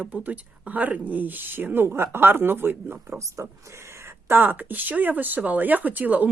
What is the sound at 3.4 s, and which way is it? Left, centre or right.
Speech, right.